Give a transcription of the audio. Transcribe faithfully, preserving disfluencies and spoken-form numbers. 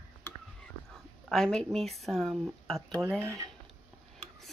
I made me some atole.